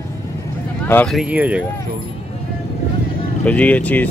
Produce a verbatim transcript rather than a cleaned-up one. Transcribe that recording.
आखिरी की हो जाएगा? तो जी ये चीज़।